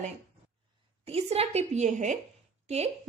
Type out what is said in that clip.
तीसरा टिप ये है कि